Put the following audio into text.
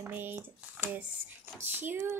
I made this cute.